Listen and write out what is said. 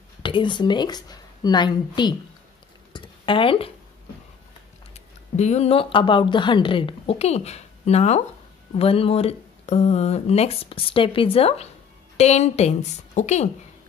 Tens makes 90. And do you know about the 100? Okay, now one more next step is a 10 tens. Okay.